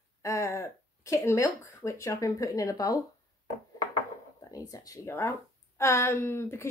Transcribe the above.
Kitten milk, which I've been putting in a bowl. That needs to actually go out. Because